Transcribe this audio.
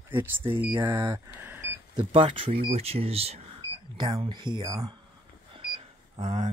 It's the battery, which is down here, and